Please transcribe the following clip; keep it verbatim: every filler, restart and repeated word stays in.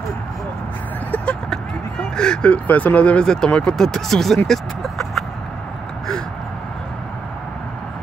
Por eso no debes de tomar cuando te subes en esto.